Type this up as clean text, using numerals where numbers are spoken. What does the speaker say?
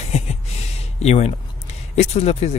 Y bueno, estos lápices de